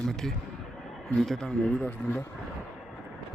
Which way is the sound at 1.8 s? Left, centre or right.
Left.